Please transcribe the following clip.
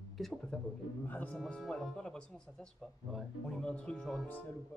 Qu'est-ce qu'on peut faire pour le Ah, dans sa boisson, elle a encore la boisson dans sa tasse ou pas? Ouais. On lui met un truc genre du sel ou quoi.